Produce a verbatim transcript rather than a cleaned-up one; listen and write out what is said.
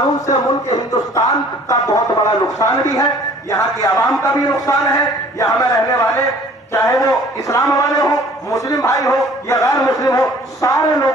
से मुल्क हिंदुस्तान का बहुत बड़ा नुकसान भी है, यहाँ की आवाम का भी नुकसान है। यहाँ में रहने वाले चाहे वो इस्लाम वाले हो, मुस्लिम भाई हो या गैर मुस्लिम हो, सारे लोग।